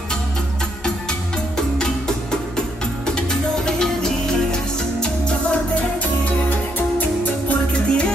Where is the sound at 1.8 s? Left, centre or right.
Centre.